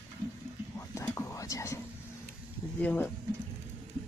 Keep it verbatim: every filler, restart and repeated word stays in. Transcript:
Вот так вот сейчас сделаем.